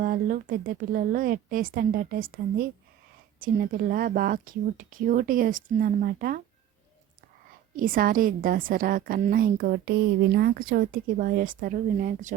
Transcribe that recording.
వాళ్ళు పెద్ద పిల్లలు ఎట్టేస్తుంటే అట్టేస్తుంది. చిన్నపిల్ల బాగా క్యూట్ క్యూట్గా వేస్తుంది అనమాట. ఈసారి దసరా కన్నా ఇంకోటి వినాయక చవితికి బాగా చేస్తారు. వినాయక చవితి.